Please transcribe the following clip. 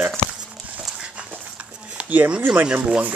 Yeah, you're my number one.